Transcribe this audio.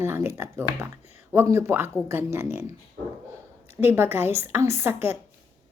Langit at lupa. Huwag niyo po ako ganyanin. 'Di ba guys, ang sakit.